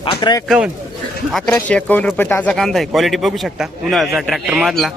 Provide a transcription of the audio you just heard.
1151, 1151 रुपये ताजा कांदा आहे. क्वालिटी बघू शकता, उन्हाळ्याचा ट्रॅक्टर मधला.